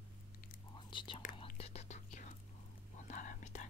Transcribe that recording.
おんちちゃんがやってた時はおならみたい。